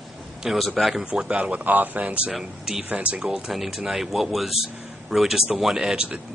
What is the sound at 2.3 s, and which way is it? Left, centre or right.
Speech, centre.